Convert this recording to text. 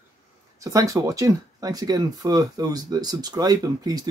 So thanks for watching. Thanks again for those that subscribe, and please do